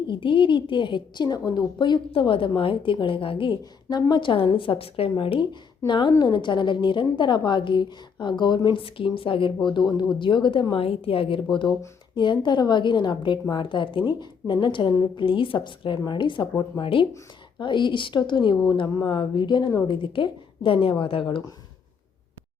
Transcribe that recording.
ಇದೇ ರೀತಿಯ ಹೆಚ್ಚಿನ ಒಂದು ಉಪಯುಕ್ತವಾದ ಮಾಹಿತಿಗಳಿಗಾಗಿ ನಮ್ಮ ಚಾನಲ್ನ ಸಬ್ಸ್ಕ್ರೈಬ್ ಮಾಡಿ. ನಾನು ನನ್ನ ಚಾನಲಲ್ಲಿ ನಿರಂತರವಾಗಿ ಗೌರ್ಮೆಂಟ್ ಸ್ಕೀಮ್ಸ್ ಆಗಿರ್ಬೋದು, ಒಂದು ಉದ್ಯೋಗದ ಮಾಹಿತಿ ಆಗಿರ್ಬೋದು, ನಿರಂತರವಾಗಿ ನಾನು ಅಪ್ಡೇಟ್ ಮಾಡ್ತಾ ಇರ್ತೀನಿ. ನನ್ನ ಚಾನಲ್ನ ಪ್ಲೀಸ್ ಸಬ್ಸ್ಕ್ರೈಬ್ ಮಾಡಿ, ಸಪೋರ್ಟ್ ಮಾಡಿ. ಇಷ್ಟೊತ್ತು ನೀವು ನಮ್ಮ ವಿಡಿಯೋನ ನೋಡಿದ್ದಕ್ಕೆ ಧನ್ಯವಾದಗಳು.